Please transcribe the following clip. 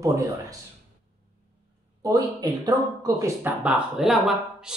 Ponedoras. Hoy el tronco que está bajo del agua.